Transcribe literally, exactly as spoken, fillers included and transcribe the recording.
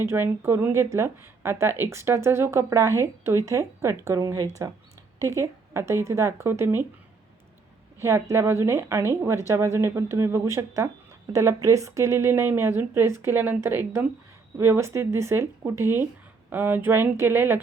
Join करून घेतलं. आता एक्स्ट्राचा जो कपडा आहे तो इथे कट करून घ्यायचा. ठीक आहे, आता इथे दाखवते मी, हे आतल्या बाजूने आणि वरच्या बाजूने पण तुम्ही बघू शकता. त्याला प्रेस केलेली नाही मी अजून. प्रेस केल्यानंतर एकदम व्यवस्थित दिसेल, कुठेही जॉईन केले लक्ष.